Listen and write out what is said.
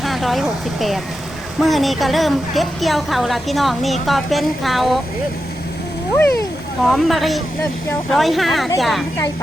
2568 มื้อนี้ก็เริ่มเก็บเกี่ยวข้าวละพี่น้องนี่ก็เป็นข้าว หอมมะลิ เริ่มเกี่ยว 105จ้ะ